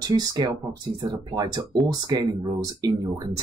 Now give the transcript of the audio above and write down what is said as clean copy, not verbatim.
Two scale properties that apply to all scaling rules in your container.